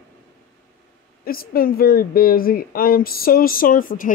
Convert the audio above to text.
It's been very busy. I am so sorry for taking